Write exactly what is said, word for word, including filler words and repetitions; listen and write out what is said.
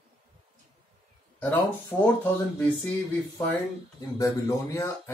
Around four thousand B C we find in Babylonia.